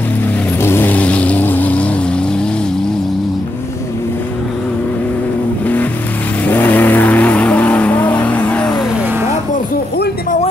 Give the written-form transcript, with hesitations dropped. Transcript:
Va por su última vuelta.